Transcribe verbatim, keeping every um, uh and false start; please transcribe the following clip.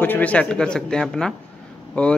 कुछ भी सेट कर सकते हैं अपना। और।